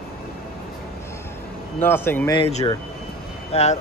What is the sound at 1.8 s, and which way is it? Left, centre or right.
Speech, centre.